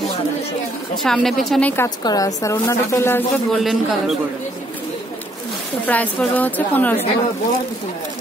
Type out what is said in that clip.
সামনে পিছনেই কাজ করা আছে। আর ওড়নাটা চলে আসবে golden colour. Price পড়বে হচ্ছে 1500।